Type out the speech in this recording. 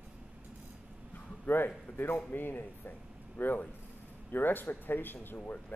Great, but they don't mean anything, really. Your expectations are what